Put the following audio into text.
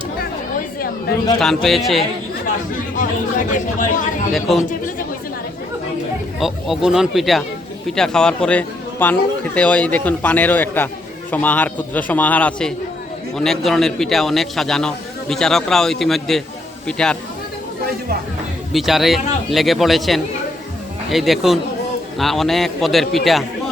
স্থান পেয়েছে। দেখুন, অগুণন পিঠা, পিঠা খাওয়ার পরে পান খেতে হয়। দেখুন, পানেরও একটা সমাহার, ক্ষুদ্র সমাহার আছে। অনেক ধরনের পিঠা, অনেক সাজানো। বিচারকরাও ইতিমধ্যে পিঠার বিচারে লেগে পড়েছেন। এই দেখুন না, অনেক পদের পিঠা।